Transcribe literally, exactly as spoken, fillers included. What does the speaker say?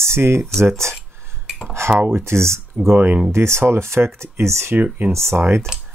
See that how it is going. This whole effect is here inside.